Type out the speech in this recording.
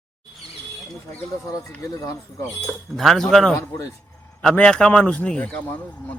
আমি সাইকেলটা সারাচ্ছি, গেলে ধান শুকাও। ধান শুকানো। ধান পড়েছে। আপনি একা মানুষ নাকি? একা মানুষ।